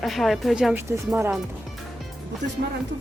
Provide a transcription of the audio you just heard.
Aha, ja powiedziałam, że to jest Maranta. Bo to jest Maranta.